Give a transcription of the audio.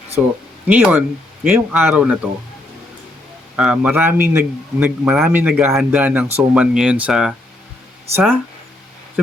So, ngayong araw na to, maraming naghahanda ng suman ngayon sa